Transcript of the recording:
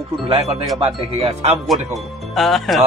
मुख धुलाई करने के बाद देखेगा, शाम को देखोगे।